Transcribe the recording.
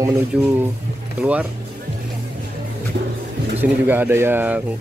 Menuju keluar. Di sini juga ada yang